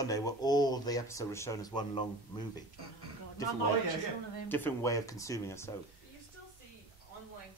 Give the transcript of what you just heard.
Where all the episode was shown as one long movie. Oh, God. My mum Different way, watches all of them. Different way of consuming a soap. But you still see online.